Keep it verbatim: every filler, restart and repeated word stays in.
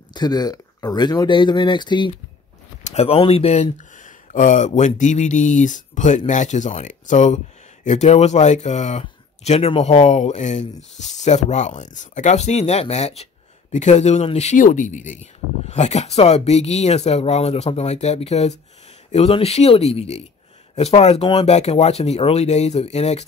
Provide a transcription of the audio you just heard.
to the original days of N X T have only been uh, when D V Ds put matches on it. So if there was like uh, Jinder Mahal and Seth Rollins, like I've seen that match because it was on the Shield D V D. Like I saw Big E and Seth Rollins or something like that because it was on the Shield D V D. As far as going back and watching the early days of N X